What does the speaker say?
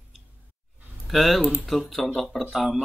Oke, untuk contoh pertama.